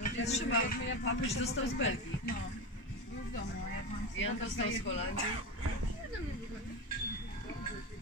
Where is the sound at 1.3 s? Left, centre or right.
Left.